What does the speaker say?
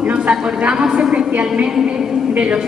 Nos acordamos especialmente de los